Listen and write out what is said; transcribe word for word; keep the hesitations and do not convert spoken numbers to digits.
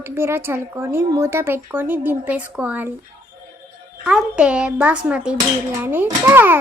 కొత్తిమీర చల్లుకొని మూత పెట్టుకొని దింపేసుకోవాలి. అంతే, బాస్మతి బిర్యానీ తయారు.